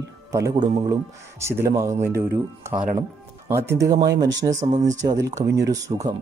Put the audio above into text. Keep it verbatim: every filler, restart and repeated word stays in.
പല കുടുംബങ്ങളും ശിഥിലമാകുന്നതിന്റെ ഒരു കാരണം. ആത്യന്തികമായ മനുഷ്യനെ സംബന്ധിച്ച് അതിൽ കവിഞ്ഞൊരു സുഖം.